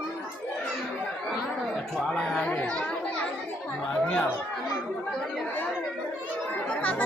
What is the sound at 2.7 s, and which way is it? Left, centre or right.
Chatter, centre.